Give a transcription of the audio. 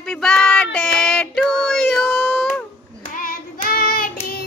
Happy birthday to you. Happy birthday.